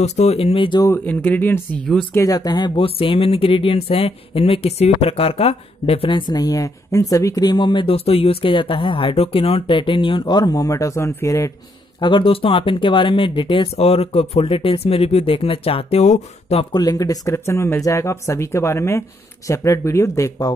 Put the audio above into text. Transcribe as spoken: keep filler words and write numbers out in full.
दोस्तों इनमें जो इंग्रेडिएंट्स यूज़ किए जाते हैं वो सेम इंग्रेडिएंट्स हैं, इनमें किसी भी प्रकार का डिफरेंस नहीं है। इन सभी क्रीमों में दोस्तों यूज़ किया जाता है हाइड्रोक्विनोन, ट्रेटिनोइन और मोमेटासोन फ्यूरेट। अगर दोस्तों आप इनके बारे में डिटेल्स और फुल डिटेल्स में रिव्यू देखना चाहते हो तो आपको लिंक डिस्क्रिप्शन में मिल जाएगा, आप सभी के बारे में सेपरेट वीडियो देख पाओ।